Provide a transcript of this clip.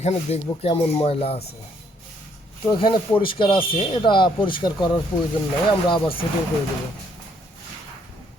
এখানে দেখব কেমন ময়লা আছে। তো এখানে পরিষ্কার আছে, এটা পরিষ্কার করার প্রয়োজন নয়, আমরা আবার সেটিং করে দেবো।